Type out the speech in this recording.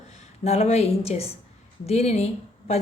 40 inches. దీనిని.